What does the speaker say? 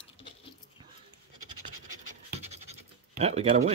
All right, we got a win.